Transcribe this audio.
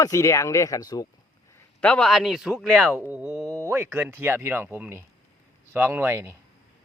มันสีแดงเด้คันสุก แต่ว่าอันนี้สุกแล้ว โอ้โห เกินเทียพี่น้องผมนี่ สองหน่วยนี่